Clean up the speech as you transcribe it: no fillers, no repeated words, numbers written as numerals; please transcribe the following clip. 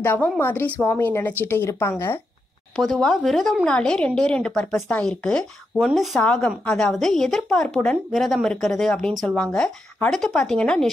தவம் மாதிரி சுவாமியை நினச்சிட்டு இருப்பாங்க. பொதுவாக விரதம்னாலே ரெண்டே ரெண்டு பர்பஸ் தான் இருக்குது. ஒன்று சாகம், அதாவது எதிர்பார்ப்புடன் விரதம் இருக்கிறது அப்படின்னு சொல்லுவாங்க. அடுத்து பார்த்தீங்கன்னா